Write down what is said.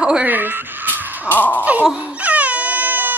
Hours. Oh.